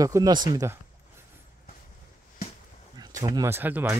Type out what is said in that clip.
끝났습니다. 정말 살도 많이.